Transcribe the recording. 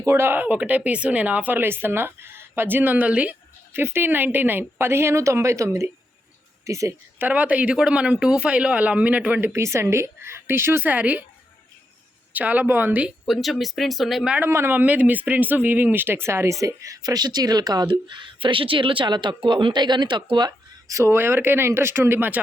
కూడా ఒకటే పీసు నేను ఆఫర్లో ఇస్తున్నా. 1800ది 1599, 1599 తీసే. తర్వాత ఇది కూడా మనం 25లో అలా అమ్మినటువంటి పీస్ అండి. టిష్యూ శారీ, చాలా బాగుంది. కొంచెం మిస్ప్రింట్స్ ఉన్నాయి మేడం. మనం అమ్మేది misprints, weaving mistake శారీసే, fresh చీరలు కాదు. ఫ్రెష్ చీరలు చాలా తక్కువ ఉంటాయి కానీ తక్కువ. సో ఎవరికైనా ఇంట్రెస్ట్ ఉండి మా